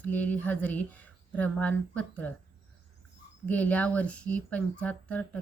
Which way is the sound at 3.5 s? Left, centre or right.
Centre.